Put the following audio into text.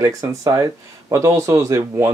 Elexant side, but also the